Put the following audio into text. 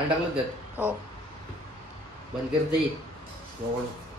टाकलं त्यात? हो. बंद करते.